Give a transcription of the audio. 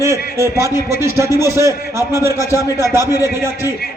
এই পার্টি প্রতিষ্ঠা দিবসে আপনাদের কাছে আমি এটা দাবি রেখে যাচ্ছি।